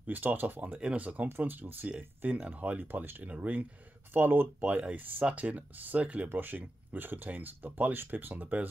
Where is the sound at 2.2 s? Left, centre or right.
Right.